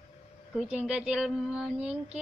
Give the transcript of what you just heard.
Kucing kecil menyingkir.